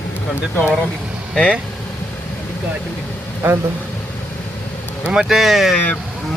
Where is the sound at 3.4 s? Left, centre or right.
Right.